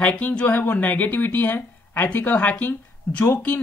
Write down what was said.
Hacking जो है वो नेगेटिविटी है, एथिकल हैकिंग जो कि।